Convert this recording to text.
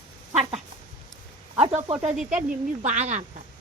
పడతా. అటో ఫోటో తీస్తే మీకు బాగా అంటారు.